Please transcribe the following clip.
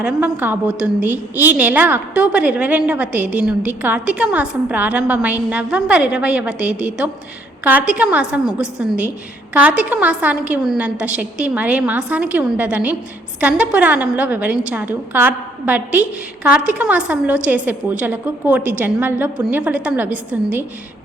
ప్రారంభం కాబోతుంది. ఈ నెల అక్టోబర్ 22వ తేదీ నుండి కార్తీక మాసం ప్రారంభమై నవంబర్ 20వ తేదీతో కార్తీక మాసం ముగుస్తుంది. కార్తీక మాసానికి ఉన్నంత శక్తి మరే మాసానికి ఉండదని స్కంద పురాణంలో వివరించారు. కాబట్టి కార్తీక మాసంలో చేసే పూజలకు కోటి జన్మల్లో పుణ్యఫలితం లభిస్తుంది.